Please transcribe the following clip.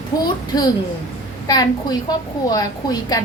พูดถึงการคุยครอบครัวคุยกัน